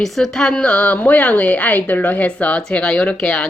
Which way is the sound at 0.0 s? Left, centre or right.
Centre.